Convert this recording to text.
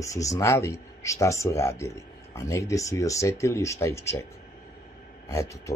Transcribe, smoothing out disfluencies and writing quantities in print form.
Su znali šta su radili, a negde su i osetili šta ih čeka. Eto, to.